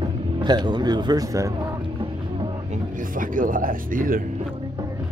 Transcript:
That won't be the first time. Won't be the fucking last either.